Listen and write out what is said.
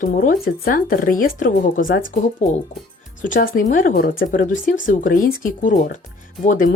Році центр реєстрового козацького полку. Сучасний Миргород – це передусім всеукраїнський курорт. Води.